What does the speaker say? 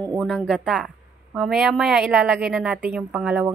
Unang gata. Mamaya-maya ilalagay na natin yung pangalawang